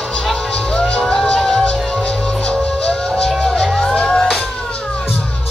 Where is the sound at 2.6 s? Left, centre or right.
Centre.